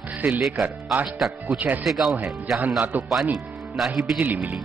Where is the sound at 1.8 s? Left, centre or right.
Centre.